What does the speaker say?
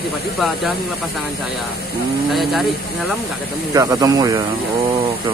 Tiba-tiba ada yang lepas tangan saya. Saya cari nyelam nggak ketemu. Nggak ketemu ya. Iya. Oh, oke.